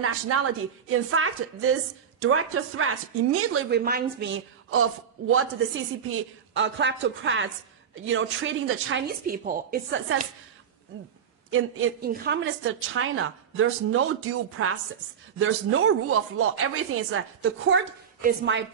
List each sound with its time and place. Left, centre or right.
0.0 s speech: right
3.8 s speech: right
6.0 s speech: right
9.2 s speech: right
11.5 s speech: right